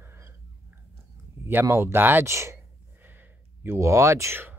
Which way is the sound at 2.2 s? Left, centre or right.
Right.